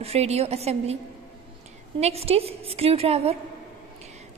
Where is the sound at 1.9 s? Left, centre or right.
Right.